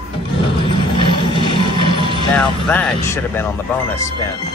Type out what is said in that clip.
Now that should have been on the bonus spin.